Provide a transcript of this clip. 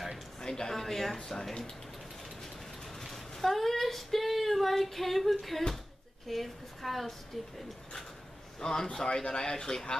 I died to the inside. I'm gonna stay in my cave in case it's a cave, because Kyle's stupid. Oh, I'm sorry that I actually have.